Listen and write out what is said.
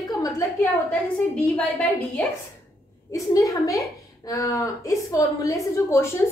का मतलब क्या होता है, जैसे dy by dx, इसमें हमें इस फॉर्मूले से जो क्वेश्चंस।